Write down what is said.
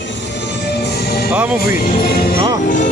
مفيد.